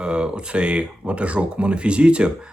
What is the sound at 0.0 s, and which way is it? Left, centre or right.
Speech, centre.